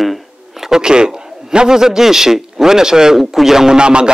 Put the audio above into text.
Okay, ntavuze byinshi, wenda ashobora kugira ngo ni amagambo.